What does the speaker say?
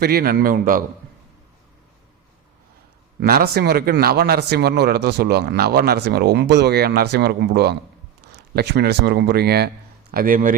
பெரிய நன்மை உண்டாகும். நரசிம்மருக்கு நவநரசிம்மர்னு ஒரு இடத்துல சொல்லுவாங்க. நவ நரசிம்மர், 9 வகையான நரசிம்மர் கும்பிடுவாங்க. லக்ஷ்மி நரசிம்மர் கும்பிட்றீங்க, அதே மாதிரி.